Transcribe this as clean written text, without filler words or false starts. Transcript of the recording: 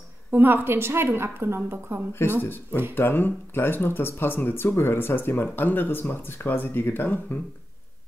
Wo man auch die Entscheidung abgenommen bekommt. Ne? Richtig. Und dann gleich noch das passende Zubehör. Das heißt, jemand anderes macht sich quasi die Gedanken.